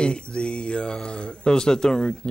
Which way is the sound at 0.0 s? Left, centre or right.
Left.